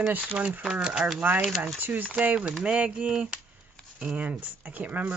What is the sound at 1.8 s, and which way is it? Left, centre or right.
Speech, right.